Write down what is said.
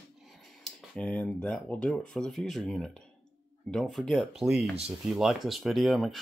And that will do it for the fuser unit. Don't forget, please, if you like this video, make